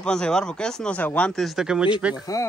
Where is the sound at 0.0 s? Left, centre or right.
Centre.